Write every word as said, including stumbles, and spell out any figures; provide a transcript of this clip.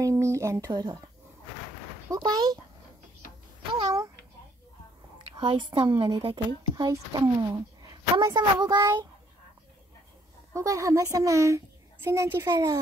Me and Turtle。烏龜，Hello，開心啊！你睇幾開心啊？開唔開心啊？烏龜，烏龜開唔開心啊？聖誕節快樂！